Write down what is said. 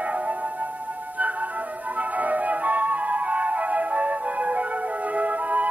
(no speech)